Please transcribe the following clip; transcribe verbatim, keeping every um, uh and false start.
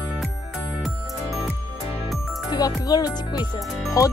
그거 그걸로 찍고 있어요.